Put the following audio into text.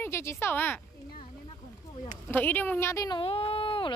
Chị chỉ sao à? Thôi đi mua nhà đi nó.